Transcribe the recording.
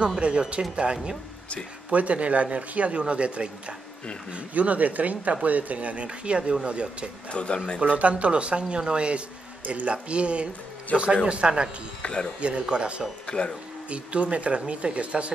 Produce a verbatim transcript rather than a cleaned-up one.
Hombre de ochenta años Sí. puede tener la energía de uno de treinta. Ujú. Y uno de treinta puede tener la energía de uno de ochenta. Totalmente. Por lo tanto, los años no es en la piel, los Yo creo. Años están aquí Claro. y en el corazón. Claro. Y tú me transmites que estás.